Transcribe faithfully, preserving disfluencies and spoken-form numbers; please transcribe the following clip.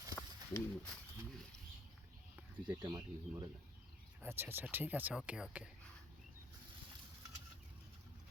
ওই দুই চারটা মাটি মরে যায়। আচ্ছা আচ্ছা, ঠিক আছে, ওকে ওকে।